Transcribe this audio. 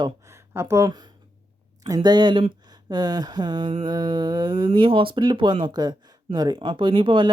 അപ്പോൾ എന്തായാലും നീ ഹോസ്പിറ്റലിൽ പോകാൻ നോക്ക് എന്ന് പറയും. അപ്പോൾ ഇനിയിപ്പോൾ വല്ല